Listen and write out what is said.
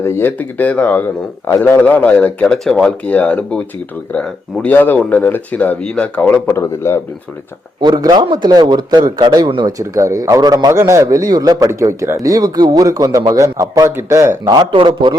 அதை ஏத்துக்கிட்டே தான் ஆகணும். அதனாலதான் நான் எனக்கு கிடைச்ச வாழ்க்கைய அனுபவிச்சுக்கிட்டு இருக்கிறேன். முடியாத ஒன்ன நினைச்சு நான் வீணா கவலைப்படுறது இல்ல அப்படின்னு சொல்லிச்சான். ஒரு கிராமத்துல ஒருத்தர் கடை ஒண்ணு வச்சிருக்காரு. அவரோட மகனை வெளியூர்ல படிக்க வைக்கிறார். லீவுக்கு ஊருக்கு வந்த மகன் அப்பா கிட்ட நாட்டோட பொருளாதார